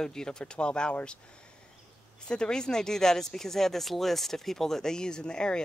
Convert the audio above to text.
you know, for 12 hours. He said the reason they do that is because they have this list of people that they use in the area.